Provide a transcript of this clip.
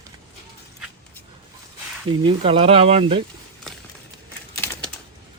ഇനിയും കളറാവാണ്ട്.